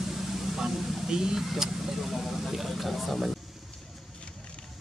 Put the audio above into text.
បានទីចុះ សាមញ្ញ។